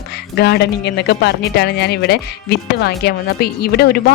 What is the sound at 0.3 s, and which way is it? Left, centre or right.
Speech, left.